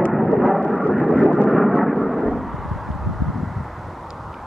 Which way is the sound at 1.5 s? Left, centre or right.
Centre.